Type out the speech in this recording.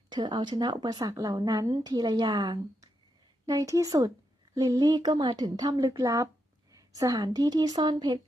เธอเอาชนะอุปสรรคเหล่านั้นทีละอย่าง ในที่สุดลิลลี่ก็มาถึงถ้ำลึกลับ สถานที่ที่ซ่อนเพชร